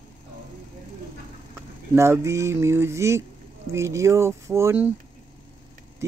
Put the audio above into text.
Navi, music, video, phone.